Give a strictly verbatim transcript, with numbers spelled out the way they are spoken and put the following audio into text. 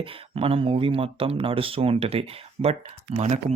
మన మూవీ మొత్తం నడుస్తూ ఉంటుంది. బట్ మనకు.